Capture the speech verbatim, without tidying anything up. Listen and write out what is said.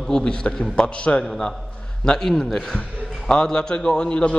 Gubić w takim patrzeniu na, na innych. A dlaczego oni robią